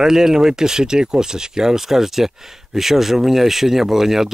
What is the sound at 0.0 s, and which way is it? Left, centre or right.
Speech, centre.